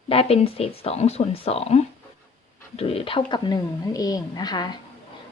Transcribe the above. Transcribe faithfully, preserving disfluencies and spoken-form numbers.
ได้เป็นเศษสองส่วนสอง หรือเท่ากับ หนึ่ง นั่นเองนะคะ